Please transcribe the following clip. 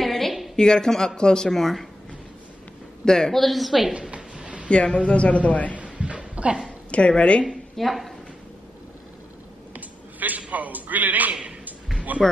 Ready? You got to come up closer more. There. Well, just wait. Yeah, move those out of the way. Okay. Okay, ready? Yep. Fishing pole, grill it in. Where